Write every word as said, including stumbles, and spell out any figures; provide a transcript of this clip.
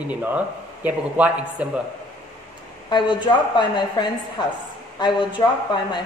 นี่เนาะแกบอกว่า example. I will drop by my friend's house. I will drop by my.